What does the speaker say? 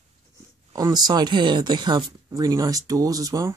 On the side here, they have really nice doors as well.